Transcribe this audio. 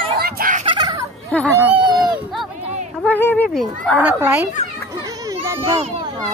Over here, baby. Wanna climb? Go.